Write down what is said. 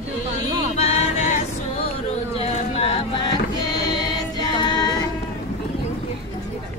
सूरज बाबा के।